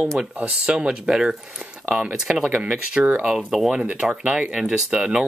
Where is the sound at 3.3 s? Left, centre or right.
Centre.